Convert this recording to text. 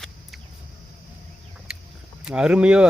அருமையோ.